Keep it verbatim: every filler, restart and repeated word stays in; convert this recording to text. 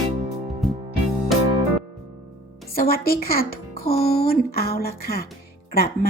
สวัสดีค่ะทุกคนเอาละค่ะ กลับมา